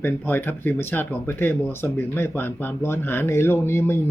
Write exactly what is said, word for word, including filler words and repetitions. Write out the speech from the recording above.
เป็นพลอยทับทิมชาติของประเทศโมซัมบิกไม่ผ่านความร้อนหาในโลกนี้ไม่